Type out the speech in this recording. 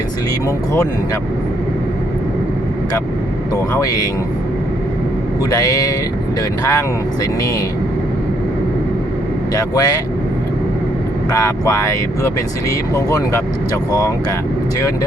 เป็นสิริมงคลครับ กับตัวเฮาเอง ผู้ใดเดินทางเส้นนี้ อยากแวะ กราบไหว้เพื่อเป็นสิริมงคลกับเจ้าของกะเชิญเด้อ